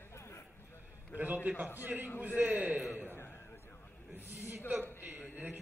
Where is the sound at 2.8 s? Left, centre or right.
Centre.